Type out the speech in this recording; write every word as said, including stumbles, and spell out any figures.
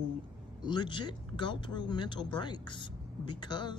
Legit go through mental breaks because